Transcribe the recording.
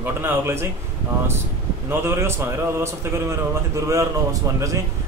घटनाहरूलाई चाहिँ नदोहोरियोस् भनेर अथवा स्वास्थ्यकर्मीहरूमाथि दुर्व्यवहार नहोस् भनेर चाहिँ।